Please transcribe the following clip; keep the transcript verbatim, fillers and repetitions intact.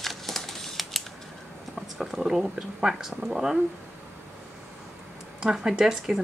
Oh, it's got the little bit of wax on the bottom. Oh, my desk is a